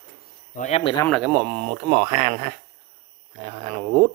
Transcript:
Rồi F15 là cái mỏ, một cái mỏ hàn ha, hàn của gút.